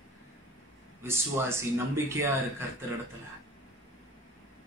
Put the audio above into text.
விசுவாசி, நம்பிக்கையா இரு கர்த்தர் இடத்துல.